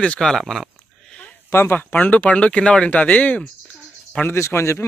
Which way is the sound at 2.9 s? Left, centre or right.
Left.